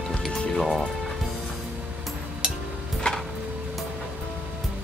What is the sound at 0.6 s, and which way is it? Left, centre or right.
Speech, centre.